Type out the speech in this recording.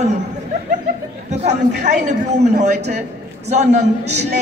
Bekommen keine Blumen heute, sondern Schläge.